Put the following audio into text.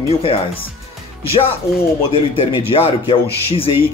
Mil reais. Já o modelo intermediário, que é o XEI